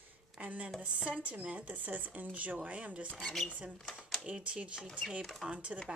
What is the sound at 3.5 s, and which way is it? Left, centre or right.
Speech, right.